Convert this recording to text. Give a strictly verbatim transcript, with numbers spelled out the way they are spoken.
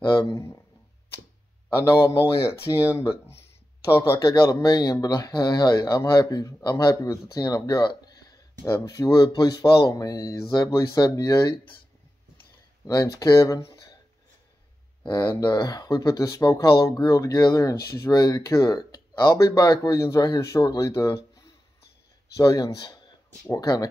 Um, I know I'm only at ten, but talk like I got a million, but hey, I'm happy. I'm happy with the ten I've got. Um, if you would, please follow me, Zebly seventy-eight. My name's Kevin. And uh, we put this Smoke Hollow grill together, and she's ready to cook. I'll be back with you right here shortly to show you what kind of